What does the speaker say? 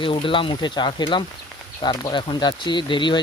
উঠলাম, উঠে চা খেলাম, তারপর এখন যাচ্ছি, দেরি হয়ে।